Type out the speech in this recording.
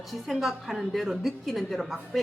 지 생각하는 대로 느끼는 대로 막.